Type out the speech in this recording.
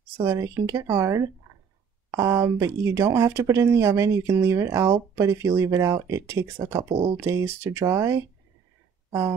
so that it can get hard. But you don't have to put it in the oven. You can leave it out, but if you leave it out, it takes a couple days to dry.